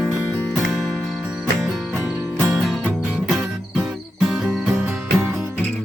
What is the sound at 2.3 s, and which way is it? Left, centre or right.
Music, right.